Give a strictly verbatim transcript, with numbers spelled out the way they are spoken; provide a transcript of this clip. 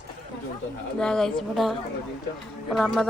ഇതാ ഗൈസ്, ഇവിടെ റമദാൻ.